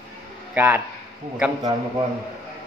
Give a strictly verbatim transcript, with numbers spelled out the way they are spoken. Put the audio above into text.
กาด ผู้ประสบการณ์มาก่อน